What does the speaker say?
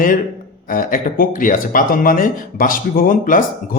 একটা প্রক্রিয়া আছে। পাতন মানে বাষ্পীভবন প্লাস।